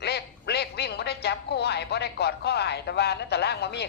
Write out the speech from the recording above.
เลขวิ่งบ่ได้จับคู่ให้บ่ได้กอดข้อให้แต่ว่าในตารางบ่มี